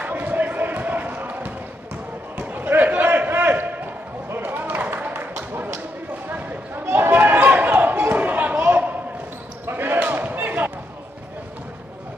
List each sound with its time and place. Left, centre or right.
0.0 s basketball bounce: right
2.3 s a sound: right
4.4 s music: right
6.2 s a sound: right
9.7 s basketball bounce: right
9.9 s basketball bounce: right